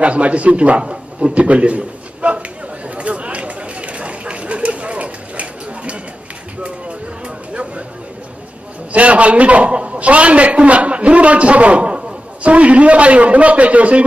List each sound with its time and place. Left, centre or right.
0.0 s a man's voice: right
3.0 s chatter: right
8.9 s a man's voice: right